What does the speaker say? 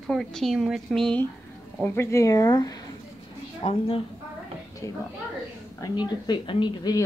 Support team with me over there on the table. I need to video.